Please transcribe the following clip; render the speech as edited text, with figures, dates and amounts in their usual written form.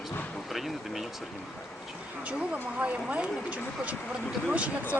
Республіки України Дем'янюк Сергій Михайлович. Чого вимагає Мельник? Чому хоче повернути гроші? Як це